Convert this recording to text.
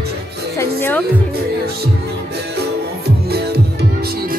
Senyum.